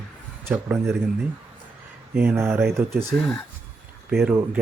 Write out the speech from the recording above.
చెప్పడం జరిగింది. ఈయన రైతు వచ్చేసి పేరు.